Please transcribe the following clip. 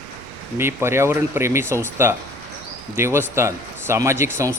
मी पर्यावरणप्रेमी संस्था, देवस्थान, सामाजिक संस्था.